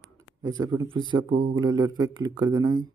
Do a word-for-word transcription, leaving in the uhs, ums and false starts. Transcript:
ऐसे फ्रेंड फिर से आपको अगले लेयर पे क्लिक कर देना है।